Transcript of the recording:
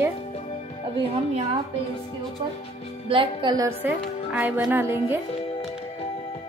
अभी हम यहाँ पे इसके ऊपर ब्लैक कलर से आई बना लेंगे।